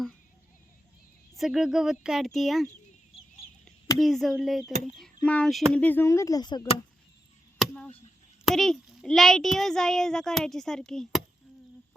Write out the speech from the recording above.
सगळं गवत काढते या. भिजवलंय तरी मावशीने भिजवून घेतलं सगळं. तरी लाईट ये जा ये जा करायची सारखी.